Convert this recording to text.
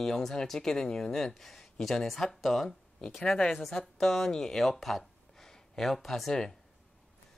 이 영상을 찍게 된 이유는 이전에 샀던, 이 캐나다에서 샀던 이 에어팟을.